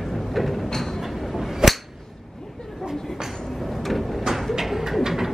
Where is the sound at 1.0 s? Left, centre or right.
Centre.